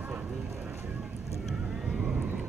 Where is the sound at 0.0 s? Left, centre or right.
Right.